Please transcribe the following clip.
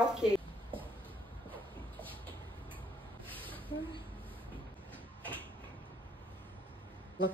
Ok.